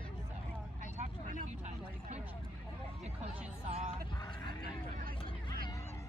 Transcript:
So I talked to her a few times. The coaches saw.